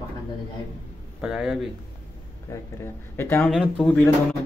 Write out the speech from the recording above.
पकाएगा भी क्या करेगा, एक काम करो तू भी दोनों।